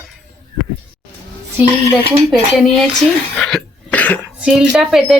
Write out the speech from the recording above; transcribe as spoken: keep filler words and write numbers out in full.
শিল দেখুন পেতে নিয়েছি, শিলটা পেতে।